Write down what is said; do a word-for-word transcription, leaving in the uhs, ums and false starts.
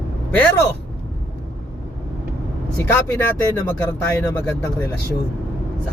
Pero, sikapin natin na magkaroon tayo ng magandang relasyon.